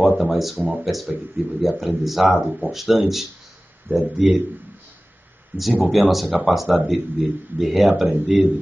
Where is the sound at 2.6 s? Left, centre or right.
Right.